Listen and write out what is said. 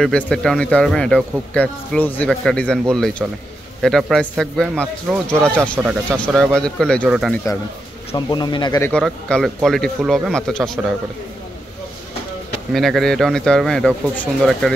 ব্রেসলেটটাও নিতে পারবেন, এটাও খুব এক্সক্লুসিভ একটা ডিজাইন বললেই চলে। এটা প্রাইস থাকবে মাত্র জোড়া 400 টাকা। 400 টাকা বাজেট করলে এই জোড়াটা নিতে পারবেন। সম্পূর্ণ মিনাকারি করা, কোয়ালিটি ফুল হবে, মাত্র 400 টাকা করে। মিনাকারি এটাও নিতে পারবেন, এটাও খুব সুন্দর একটা।